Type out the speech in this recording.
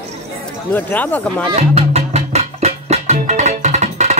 నువ్వు ట్రాపకమ్మా.